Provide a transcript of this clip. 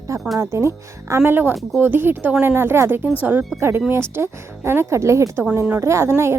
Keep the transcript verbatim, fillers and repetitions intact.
ಹಾಕೊಳತ್ತೀನಿ. ಆಮೇಲೆ ಗೋಧಿ ಹಿಟ್ಟು ತೊಗೊಂಡೇನಲ್ರಿ, ಅದಕ್ಕಿಂತ ಸ್ವಲ್ಪ ಕಡಿಮೆ ಅಷ್ಟೇ ನಾನು ಕಡಲೆ ಹಿಟ್ಟು ತೊಗೊಂಡೇನಿ ನೋಡಿರಿ. ಅದನ್ನು.